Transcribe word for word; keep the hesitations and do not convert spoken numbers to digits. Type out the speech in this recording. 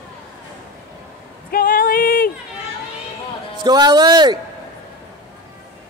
Let's go, Ellie! Let's go, Ellie!